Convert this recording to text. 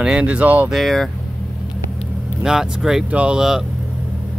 End is all there, not scraped all up.